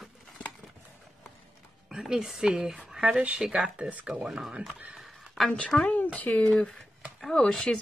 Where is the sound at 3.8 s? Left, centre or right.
Right.